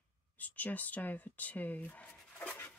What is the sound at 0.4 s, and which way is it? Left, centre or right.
Speech, left.